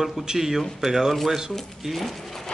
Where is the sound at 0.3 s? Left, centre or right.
Centre.